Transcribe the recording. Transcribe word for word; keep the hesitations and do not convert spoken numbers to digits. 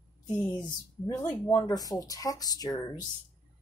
These really wonderful textures.